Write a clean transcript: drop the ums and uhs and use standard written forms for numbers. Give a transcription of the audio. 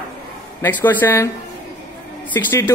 Next question 62.